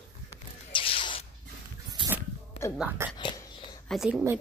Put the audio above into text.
Good luck. I think my